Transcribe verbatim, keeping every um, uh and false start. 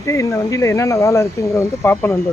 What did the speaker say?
இந்த வண்டியில் என்னென்ன வேலை இருக்குங்கிற வந்து பார்ப்போம் நண்பர்கள்.